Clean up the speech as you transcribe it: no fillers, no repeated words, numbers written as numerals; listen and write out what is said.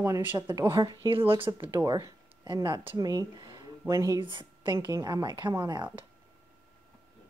One who shut the door. He looks at the door and not to me when he's thinking I might come on out.